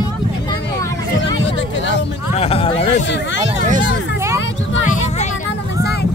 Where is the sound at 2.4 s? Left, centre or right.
Left.